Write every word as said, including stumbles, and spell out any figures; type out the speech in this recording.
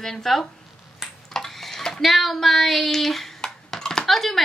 Info. Now my, I'll do my